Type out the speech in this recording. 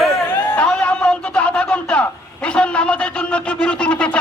তাহলে আমরা অন্তত আধা ঘন্টা এশার নামাজের জন্য একটু বিরতি নিতে চাই।